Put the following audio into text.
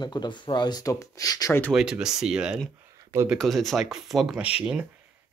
I could have raised up straight away to the ceiling, but because it's like fog machine,